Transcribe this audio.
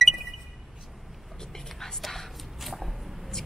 行ってきました。